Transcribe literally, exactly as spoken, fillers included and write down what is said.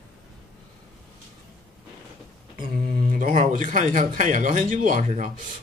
嗯，等会儿我去看一下，看一眼聊天记录啊，身上。